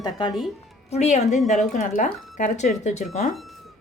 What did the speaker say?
தக்காளி புளியை வந்து இந்த அளவுக்கு நல்லா கரைச்சி எடுத்து வச்சுருக்கோம்.